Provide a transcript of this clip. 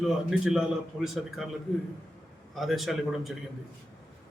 అన్ని జిల్లాల పోలీస్ అధికారులకు ఆదేశాలు ఇవ్వడం జరిగింది.